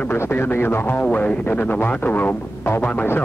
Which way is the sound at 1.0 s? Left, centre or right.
Left.